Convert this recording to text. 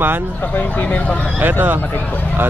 Man. Ito po yung female pa. Ito. Kapatid po.